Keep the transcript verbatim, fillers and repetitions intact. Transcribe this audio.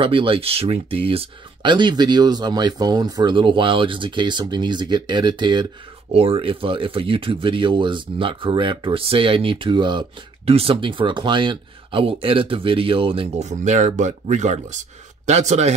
Probably like shrink these. I leave videos on my phone for a little while just in case something needs to get edited, or if a, if a YouTube video was not correct, or say I need to uh, do something for a client, I will edit the video and then go from there. But regardless, that's what I have.